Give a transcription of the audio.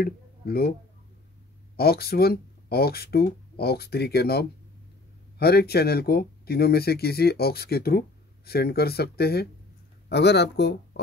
Low, aux 1, aux 2, aux 3 के knob हर एक channel को तीनों में से किसी ऑक्स के थ्रू सेंड कर सकते हैं। अगर आपको।